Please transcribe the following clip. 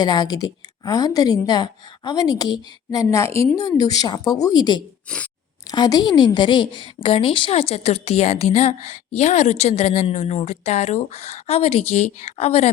ಲಾಗಿದೆ. ಆದ್ದರಿಂದ ಅವನಿಗೆ ನನ್ನ ಇನ್ನೊಂದು ಶಾಪವೂ ಇದೆ. ಅದೇನೆಂದರೆ, ಗಣೇಶ ಚತುರ್ಥಿಯ ದಿನ ಯಾರು ಚಂದ್ರನನ್ನು ನೋಡುತ್ತಾರೋ ಅವರಿಗೆ ಅವರ.